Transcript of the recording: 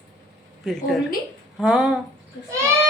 Filter. Omni? हा.